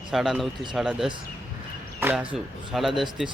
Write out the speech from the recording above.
9:30થી 10:30, એટલે આ શું 10:30થી.